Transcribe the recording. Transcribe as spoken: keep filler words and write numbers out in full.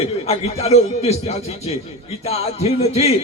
આ ગીતાનો ઉપદેશ ત્યાંથી છે. ગીતા આજથી નથી.